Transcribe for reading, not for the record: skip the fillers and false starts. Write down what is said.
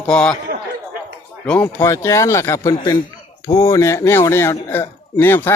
พ่อหลวงพ่อแจ้นล่ะครับเพิ่นเป็นผู้แนวทาง